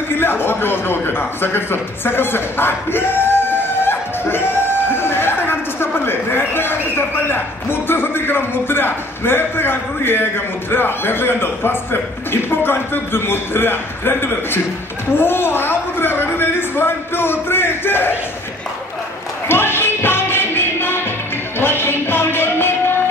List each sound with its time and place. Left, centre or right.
0.2 s a man's voice: left
15.1 s a sound: left
19.4 s music: left